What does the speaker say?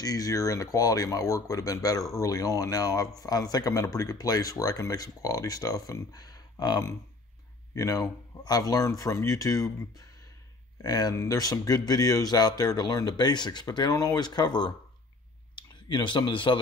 Easier, and the quality of my work would have been better early on. Now I think I'm in a pretty good place where I can make some quality stuff, and you know, I've learned from YouTube, and there's some good videos out there to learn the basics, but they don't always cover, you know, some of this other